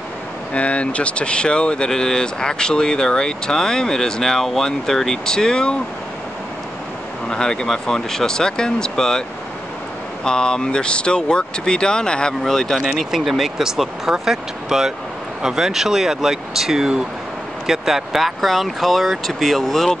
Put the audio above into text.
And just to show that it is actually the right time, it is now 1:32. I don't know how to get my phone to show seconds, but there's still work to be done. I haven't really done anything to make this look perfect, but eventually I'd like to get that background color to be a little